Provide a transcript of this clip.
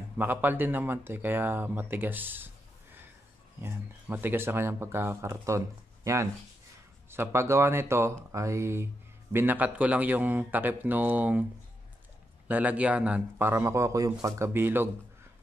Makapal din naman ito, kaya matigas. Yan, matigas ang kanyang pagkakakarton. Yan. Sa paggawa nito ay binakat ko lang yung takip nung lalagyanan para makuha ko yung pagkabilog.